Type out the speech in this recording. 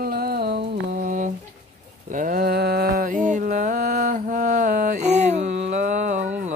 La ilaha illallah.